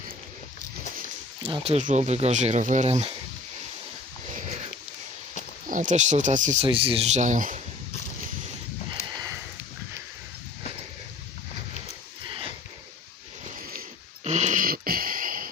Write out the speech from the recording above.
A tu już byłoby gorzej rowerem. Ale też są tacy, coś zjeżdżają.